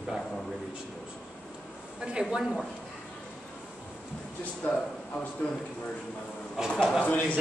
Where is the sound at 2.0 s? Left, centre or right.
Centre.